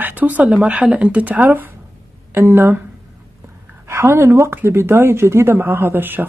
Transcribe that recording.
راح توصل لمرحلة أنت تعرف أن حان الوقت لبداية جديدة مع هذا الشخص.